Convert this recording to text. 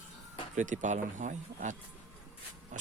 প্রতিপালন হয়। আর।